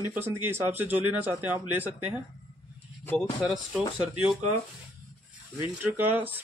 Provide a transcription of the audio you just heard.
अपनी पसंद के हिसाब से जो लेना चाहते हैं आप ले सकते हैं। बहुत सारा स्टॉक सर्दियों का, विंटर का।